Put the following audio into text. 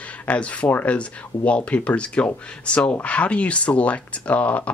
as far as wallpapers go. So how do you select a